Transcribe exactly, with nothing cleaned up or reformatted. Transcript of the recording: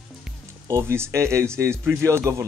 of his, his, his previous governor.